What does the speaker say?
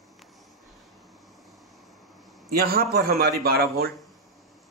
यहाँ पर हमारी 12 वोल्ट।